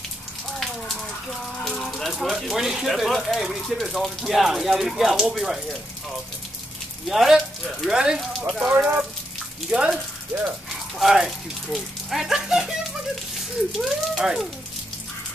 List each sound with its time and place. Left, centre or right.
1.6 s speech: centre
2.3 s speech: centre
7.1 s speech: centre
8.6 s speech: right
10.7 s a sound: centre
11.7 s speech: centre
13.7 s speech: centre